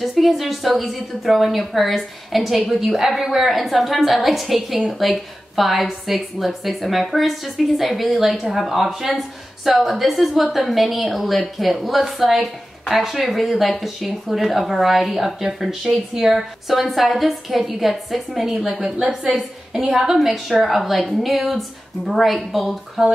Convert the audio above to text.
Just because they're so easy to throw in your purse and take with you everywhere. And sometimes I like taking like 5, 6 lipsticks in my purse just because I really like to have options. So this is what the mini lip kit looks like. I actually really like that she included a variety of different shades here. So inside this kit, you get 6 mini liquid lipsticks, and you have a mixture of like nudes, bright, bold colors.